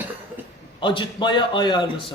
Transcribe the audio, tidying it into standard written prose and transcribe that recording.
Acıtmaya ayarlısa.